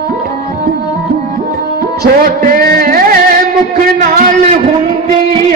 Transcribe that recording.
छोटे मुख नाल हुंदी।